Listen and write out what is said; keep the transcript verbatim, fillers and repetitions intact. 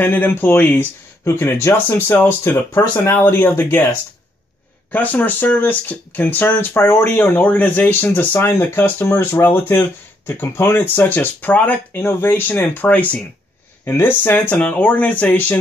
Employees who can adjust themselves to the personality of the guest. Customer service concerns priority and organizations assign the customers relative to components such as product, innovation, and pricing. In this sense, an organization